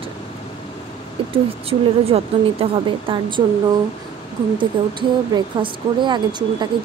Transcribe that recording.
একটু চুলেরও যত্ন নিতে হবে, তার জন্য ঘুম থেকে উঠে ব্রেকফাস্ট করে আগে চুলটাকে।